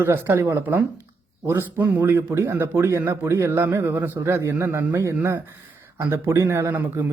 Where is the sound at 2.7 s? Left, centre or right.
Right.